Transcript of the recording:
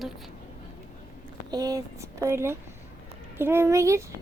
Evet, böyle. Benim evime gir.